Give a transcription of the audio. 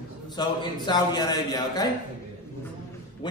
So in Saudi Arabia, okay?